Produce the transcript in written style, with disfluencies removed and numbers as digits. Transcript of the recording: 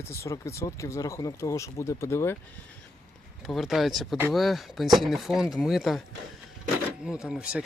40% за рахунок того, що буде ПДВ. Повертається ПДВ, пенсійний фонд, мита, ну там і всякі.